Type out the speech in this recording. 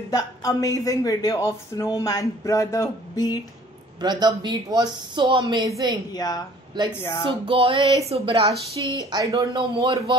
The amazing video of Snowman Brother Beat. Brother Beat was so amazing. Yeah. Like Sugoi, Subarashi, I don't know more words.